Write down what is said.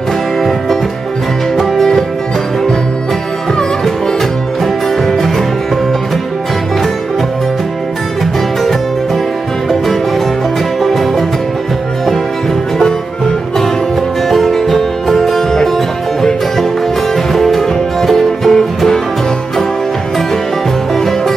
(no speech)